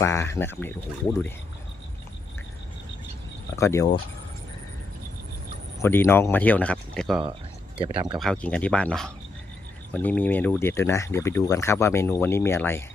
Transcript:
ปลานะครับเนี่ยโอ้โหดูดิ แล้วก็เดี๋ยว พอดีน้องมาเที่ยวนะครับเดี๋ยวก็จะไปทำกับข้าวกินกันที่บ้านเนาะ วันนี้มีเมนูเด็ดด้วยนะ เดี๋ยวไปดูกันครับว่าเมนูวันนี้มีอะไร